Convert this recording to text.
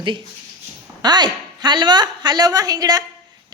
હાય, હાલવા હાલવા હિંગડા.